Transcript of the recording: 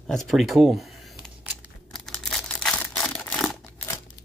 That's pretty cool.